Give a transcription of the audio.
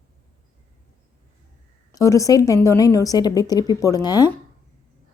ஒரு சைடு வெந்தோடனே இன்னொரு சைடு அப்படியே திருப்பி போடுங்க.